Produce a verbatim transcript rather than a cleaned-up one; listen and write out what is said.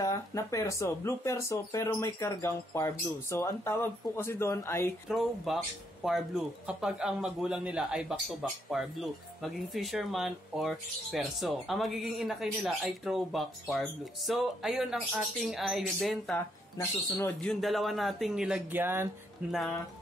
Na perso, blue perso pero may kargang par blue. So ang tawag po kasi doon ay throwback par blue kapag ang magulang nila ay back to back par blue, maging fisherman or perso. Ang magiging inakay nila ay throwback par blue. So ayun ang ating uh, ibebenta na susunod. Yung dalawa nating nilagyan na